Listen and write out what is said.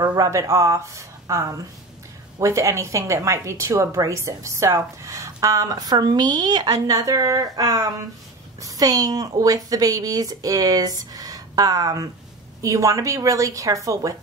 Or rub it off with anything that might be too abrasive. So for me, another thing with the babies is you want to be really careful with